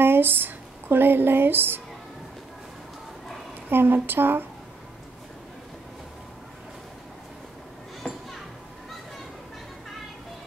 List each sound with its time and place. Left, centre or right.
0.0 s speech: right
3.7 s speech: right
8.0 s children playing: left